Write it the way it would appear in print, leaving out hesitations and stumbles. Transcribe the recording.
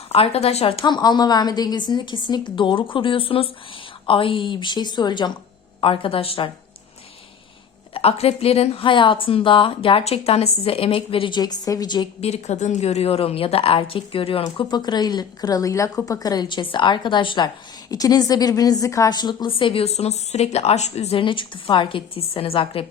Arkadaşlar, tam alma verme dengesini kesinlikle doğru kuruyorsunuz. Ay, bir şey söyleyeceğim arkadaşlar. Akreplerin hayatında gerçekten de size emek verecek, sevecek bir kadın görüyorum ya da erkek görüyorum. Kupa kralıyla kupa kraliçesi arkadaşlar. İkiniz de birbirinizi karşılıklı seviyorsunuz. Sürekli aşk üzerine çıktı fark ettiyseniz akrep.